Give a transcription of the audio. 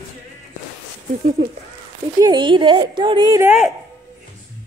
You can't eat it. Don't eat it.